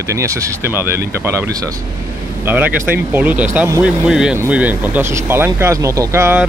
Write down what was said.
Tenía ese sistema de limpiaparabrisas. La verdad que está impoluto, está muy, muy bien, muy bien. Con todas sus palancas, no tocar.